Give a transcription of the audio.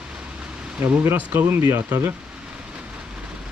Ya bu biraz kalın bir yağ tabi.